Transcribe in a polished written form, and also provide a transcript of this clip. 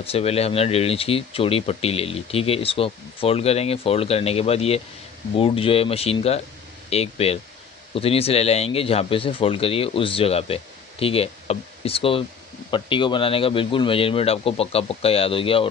सबसे पहले हमने 1.5 इंच की चौड़ी पट्टी ले ली, ठीक है। इसको फोल्ड करेंगे। फोल्ड करने के बाद ये बूट जो है मशीन का एक पैर उतनी से ले लाएंगे जहाँ पे से फोल्ड करिए उस जगह पे, ठीक है। अब इसको पट्टी को बनाने का बिल्कुल मेजरमेंट आपको पक्का पक्का याद हो गया। और